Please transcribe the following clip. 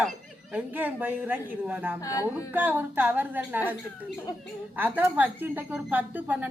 எங்கேயும் போய் இறங்கிடுவோம். நாம் ஒருக்கா ஒரு தவறுதல் நடந்துட்டு அதை வச்சு இன்றைக்கு ஒரு 10-12.